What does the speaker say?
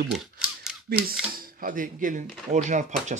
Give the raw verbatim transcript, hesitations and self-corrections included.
Bu. Biz hadi gelin orijinal parçası.